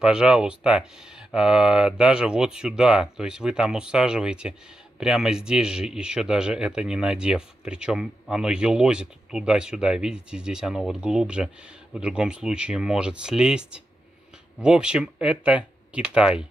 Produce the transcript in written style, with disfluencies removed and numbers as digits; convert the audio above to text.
Пожалуйста, даже вот сюда. То есть вы там усаживаете прямо здесь же, еще даже это не надев. Причем оно елозит туда-сюда. Видите, здесь оно вот глубже. В другом случае может слезть. В общем, это Китай.